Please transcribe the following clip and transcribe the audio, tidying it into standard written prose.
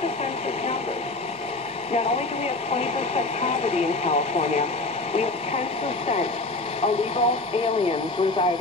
The census numbers. Not only do we have 20% poverty in California, we have 10% illegal aliens residing.